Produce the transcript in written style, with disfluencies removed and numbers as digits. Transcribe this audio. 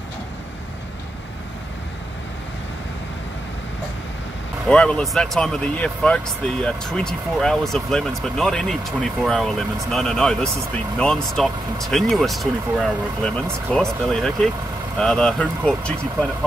All right, well, it's that time of the year, folks, the 24 hours of lemons, but not any 24-hour lemons. No, no, no. This is the non-stop, continuous 24-hour of lemons, of course, Billy Hickey. The Hooncorp GT Planet